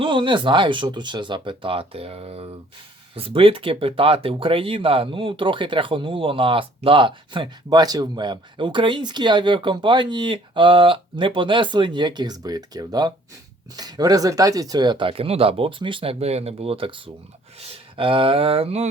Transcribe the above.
Ну, не знаю, що тут ще запитати. Збитки питати. Україна, ну, трохи тряхонуло нас. Да, бачив мем. Українські авіакомпанії не понесли ніяких збитків, да? В результаті цієї атаки. Ну да, було б смішно, якби не було так сумно. Ну,